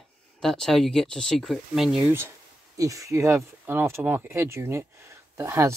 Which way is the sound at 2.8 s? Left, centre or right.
Right.